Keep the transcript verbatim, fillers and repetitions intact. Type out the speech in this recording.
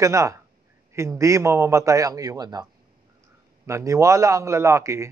Ka na, hindi mamamatay ang iyong anak. Naniwala ang lalaki.